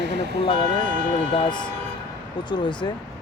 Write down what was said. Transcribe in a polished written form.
এখানে ফুল লাগাবে, এগুলো গাছ প্রচুর হয়েছে।